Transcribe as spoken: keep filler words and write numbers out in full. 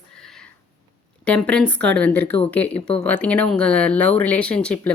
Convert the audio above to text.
Temperance card வந்திருக்கு. Okay, இப்போ பார்த்தீங்கன்னா உங்கள் லவ் ரிலேஷன்ஷிப்பில்.